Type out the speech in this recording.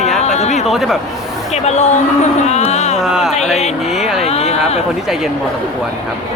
เงี้ยแต่คือพี่สิงโตก็จะแบบ เก็บอารมณ์ อะไรอย่างนี้อะไรอย่างนี้ครับเป็นคนที่ใจเย็นพอสมควรครับ